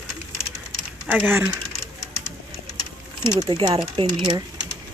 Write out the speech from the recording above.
I gotta see what they got up in here.